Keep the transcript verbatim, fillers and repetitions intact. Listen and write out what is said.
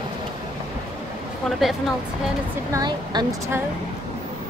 Want a bit of an alternative night? Undertow?